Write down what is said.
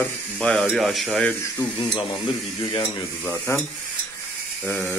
Bayağı bir aşağıya düştü. Uzun zamandır video gelmiyordu zaten.